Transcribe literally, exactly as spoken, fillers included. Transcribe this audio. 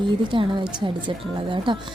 രീതിക്കാണ് വെച്ച് അടിച്ചിട്ടുള്ളത് കേട്ടോ.